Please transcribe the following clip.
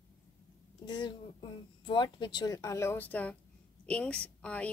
This is what which will allows the inks.